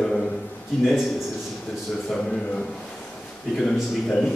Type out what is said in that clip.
Keynes, c'était ce fameux économiste britannique.